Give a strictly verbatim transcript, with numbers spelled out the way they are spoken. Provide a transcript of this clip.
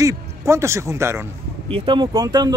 Sí, ¿cuántos se juntaron? Y estamos contando.